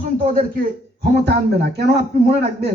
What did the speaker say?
পর্যন্ত ওদেরকে ক্ষমতা আনবে না। কেন আপনি মনে রাখবেন।